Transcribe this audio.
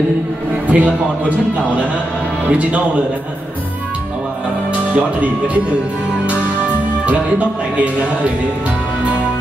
เพลงละครเวอร์ชันเก่านะฮะ original เลยนะฮะ เรามาย้อนอดีตกันนิดนึง เรื่องนี้ต้องแต่งเองนะฮะเพลงนี้